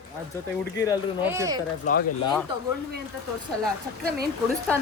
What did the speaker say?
ಅದ್ ಜೊತೆ ಹುಡುಗಿರೆಲ್ಲರೂ ನೋಡ್ತಿರ್ತಾರೆ ಬ್ಲಾಗ್ ಎಲ್ಲ. ತಗೊಂಡ್ವಿ ಅಂತ ತೋರ್ಸಲ್ಲ, ಚಕ್ರಮ್ ಏನ್ ಕೊಡಿಸ್ತಾನೆ.